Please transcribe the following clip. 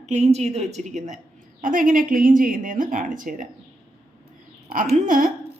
Clean ചെയ്ത് വെച്ചിരിക്കുന്നത്. അതെങ്ങനെയാണ് ക്ലീൻ ചെയ്യുന്നതെന്ന് കാണിച്ചു തരാം. അന്ന്.